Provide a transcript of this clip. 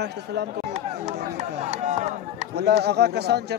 سلام کوي. ولا هغه کسان چې.